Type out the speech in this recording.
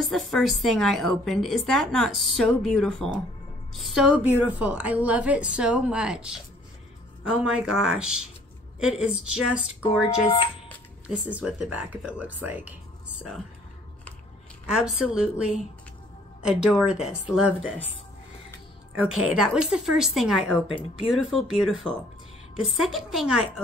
The first thing I opened. Is that not so beautiful? So beautiful. I love it so much. Oh my gosh. It is just gorgeous. This is what the back of it looks like. So absolutely adore this. Love this. Okay, that was the first thing I opened. Beautiful, beautiful. The second thing I